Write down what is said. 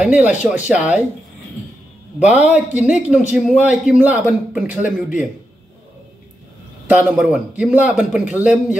Ini la syok syai ba kini kinong cimuai kimla ban penkhlem yudieng. Ta number 1 kimla ban penkhlem.